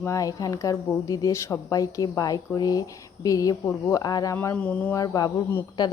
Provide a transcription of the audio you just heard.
মা এখানকার বৌদিদের সবাইকে বাই করে বেরিয়ে পড়বো। আর আমার মনু আর বাবুর মুখটা।